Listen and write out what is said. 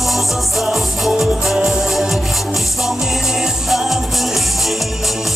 Został smutek i wspomnienie tamtych dni.